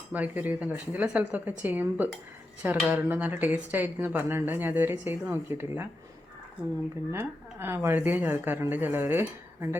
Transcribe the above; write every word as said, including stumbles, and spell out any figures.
ബാക്കി ഒരുവിധം കഷ്ണം. ചില സ്ഥലത്തൊക്കെ ചേമ്പ് ചേർക്കാറുണ്ട്, നല്ല ടേസ്റ്റായിരിക്കും പറഞ്ഞിട്ടുണ്ട്. ഞാൻ ഇതുവരെ ചെയ്ത് നോക്കിയിട്ടില്ല. പിന്നെ വഴുതിന ചേർക്കാറുണ്ട് ചിലവർ. വെണ്ട.